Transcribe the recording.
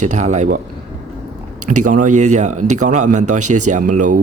ထားလိုက်ပေါ့။ဒီကောင်တော့ရေးစရာဒီကောင်တော့အမှန်တော့ရှင်းစရာမလို။